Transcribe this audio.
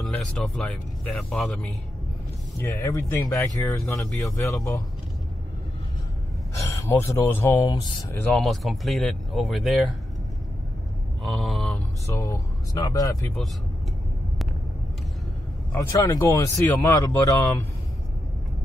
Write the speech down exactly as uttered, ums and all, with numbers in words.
Let stuff like that bother me. Yeah, everything back here is gonna be available. Most of those homes is almost completed over there. Um, so it's not bad, peoples. I'm trying to go and see a model, but um,